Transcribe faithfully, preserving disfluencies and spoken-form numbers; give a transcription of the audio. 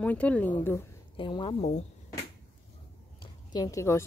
Muito lindo. É um amor. Quem aqui gosta?